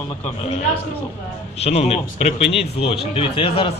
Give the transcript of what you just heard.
На камеру, що я сказав. Шановний, припиніть злочин. Дивіться, я зараз.